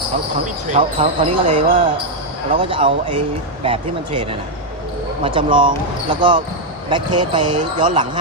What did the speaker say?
เขานี้ก็เลยว่าเราก็จะเอาไอ้แบบที่มันเทรดน่ะนะ มาจำลองแล้วก็backtest ไปย้อนหลัง